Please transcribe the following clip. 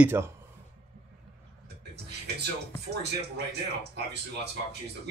Detail. And so, for example, right now, obviously lots of opportunities that we